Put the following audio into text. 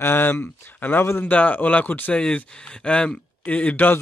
And other than that, all I could say is it does